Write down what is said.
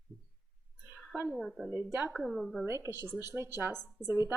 Пане Анатолію, дякуємо велике, що знайшли час, завітали.